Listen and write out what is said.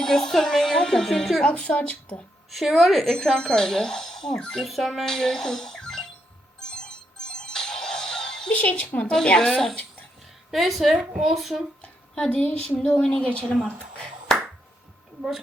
Göstermeye gerek yok çünkü Aksuar çıktı. şey var ya, ekran kaydı. Olsun. Göstermeye gerek yok. Bir şey çıkmadı. Bir Hadi be. aksesuar çıktı. Neyse, olsun. Hadi şimdi oyuna geçelim artık. Başka.